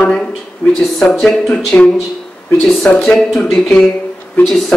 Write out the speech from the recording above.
Which is subject to change, which is subject to decay, which is